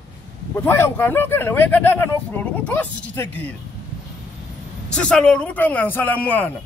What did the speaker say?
Bwe twayawukana n'ogenda ne weegadanga n'ofuna olubuto, sikitegeere. Sisala olubuto nga nsala mwana.